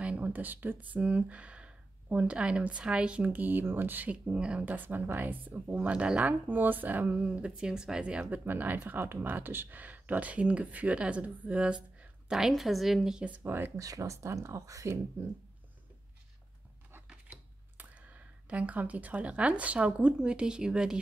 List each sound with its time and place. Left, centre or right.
0.0 s speech: centre
13.4 s speech: right
13.7 s speech: right
17.3 s speech: right